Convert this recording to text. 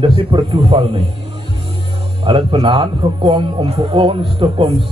Dis nie per toeval nie. Hulle het vanaand gekom om vir ons te kom.